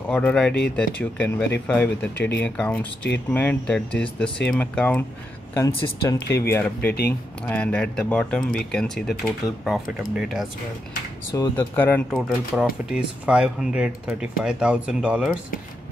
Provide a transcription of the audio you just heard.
Order ID that you can verify with the trading account statement that this is the same account consistently we are updating, and at the bottom we can see the total profit update as well. So the current total profit is $535,000.